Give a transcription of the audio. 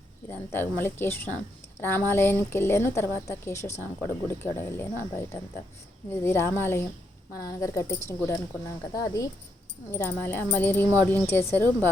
ఇదంతా మళ్ళీ కేశవ రామాలయానికి వెళ్ళాను. తర్వాత కేశవ స్వామి కూడా గుడికి కూడా వెళ్ళాను. ఆ బయటంతా ఇది రామాలయం, మా నాన్నగారు కట్టించిన గుడి అనుకున్నాం కదా, అది రామాలయం. మళ్ళీ రీమోడలింగ్ చేశారు.